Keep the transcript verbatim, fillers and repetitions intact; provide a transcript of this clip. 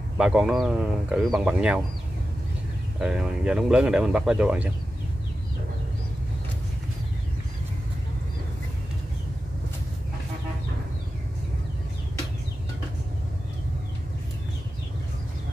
Ba con nó cử bằng bằng nhau. Rồi giờ nó cũng lớn rồi, để mình bắt ra cho bạn xem.